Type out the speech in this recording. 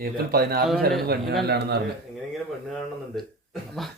April 16-ന് Sharan പെണ്ണ് കാണലാണെന്ന് പറഞ്ഞു. എങ്ങനെ പെണ്ണ് കാണണമെന്നുണ്ട്.